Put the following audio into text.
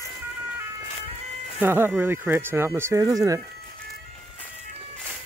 Now that really creates an atmosphere, doesn't it?